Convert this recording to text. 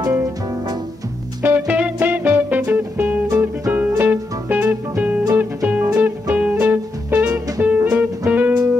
(no speech)